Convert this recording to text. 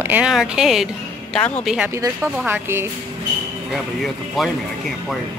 And arcade. Don will be happy there's bubble hockey. Yeah, but you have to play me. I can't play.